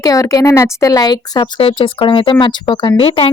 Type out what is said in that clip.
ఎవరికైనా నచ్చితే like, subscribe చేసుకోవడం అయితే మర్చిపోకండి. Thank.